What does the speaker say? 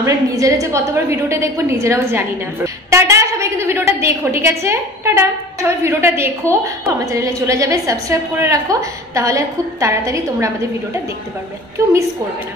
আমরা নিজেরা যে কতবার ভিডিওটা দেখবো নিজেরাও জানি না। টাটা সবাই, কিন্তু ভিডিওটা দেখো, ঠিক আছে? টাটা সবাই, ভিডিওটা দেখো, আমার চ্যানেলে চলে যাবে, সাবস্ক্রাইব করে রাখো, তাহলে খুব তাড়াতাড়ি তোমরা আমাদের ভিডিওটা দেখতে পারবে, কেউ মিস করবে না।